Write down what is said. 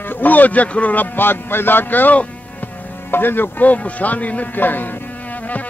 ته اهو جکرو رب پاڪ پيدا ڪيو، جنهن جو ڪو به ثاني نه ڪيائين.